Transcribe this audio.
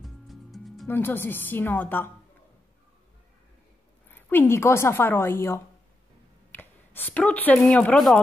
Non so se si nota. Quindi cosa farò io? Spruzzo il mio prodotto.